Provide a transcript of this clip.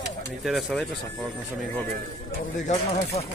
Me interessado aí, pessoal, fala com nosso amigo Roberto. Pode ligar que nós vamos falar.